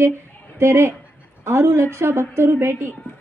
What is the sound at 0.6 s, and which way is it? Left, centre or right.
A woman's voice, right.